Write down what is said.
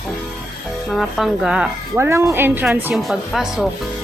Mga pangga, walang entrance yung pagpasok.